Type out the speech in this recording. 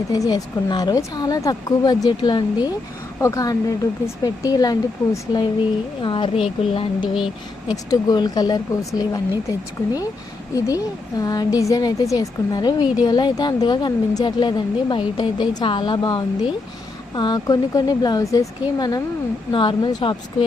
అయితే చేసుకున్నారు. చాలా తక్కువ బడ్జెట్లో అండి. ఒక 100 రూపీస్ పెట్టి ఇలాంటి పూసలు అవి, రేకులు లాంటివి, next gold colour పూసలు ఇవన్నీ తెచ్చుకుని ఇది డిజైన్ అయితే చేసుకున్నారు. వీడియోలో అయితే అంతగా కనిపించట్లేదండి, బయట అయితే చాలా బాగుంది. కొన్ని కొన్ని బ్లౌజెస్కి మనం నార్మల్ షాప్స్కి.